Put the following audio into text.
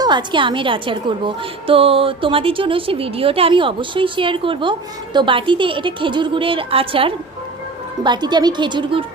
আজকে আমের আচার করব। তো তোমাদের জন্য সে ভিডিওটা আমি অবশ্যই শেয়ার করব। তো বাটিতে এটা খেজুর গুড়ের আচার, বাটিতে আমি খেজুর গুড়।